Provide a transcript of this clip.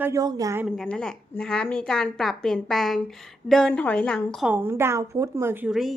ก็โยกย้ายเหมือนกันนั่นแหละนะคะ มีการปรับเปลี่ยนแปลงเดินถอยหลังของดาวพุธ Mercury.